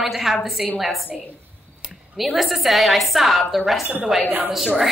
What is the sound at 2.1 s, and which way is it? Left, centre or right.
A woman's voice, centre.